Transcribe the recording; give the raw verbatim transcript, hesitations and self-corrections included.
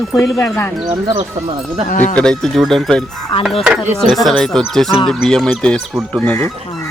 పొయ్యిలు పెడదాం. అందరు వస్తారు మనకు. ఇక్కడైతే చూడండి ఫ్రెండ్స్, వాళ్ళు వస్తారు. ఎసరు అయితే వచ్చేసింది, బియ్యం అయితే వేసుకుంటున్నారు.